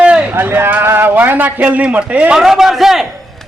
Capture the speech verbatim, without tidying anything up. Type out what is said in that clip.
અલ્યા, વાયના ખેલ નહીં મટે. બરોબર છે.